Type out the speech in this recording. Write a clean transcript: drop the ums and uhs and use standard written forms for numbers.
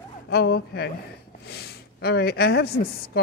Oh, okay. All right. I have some scarves.